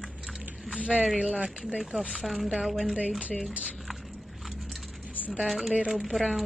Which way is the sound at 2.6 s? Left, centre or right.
Centre.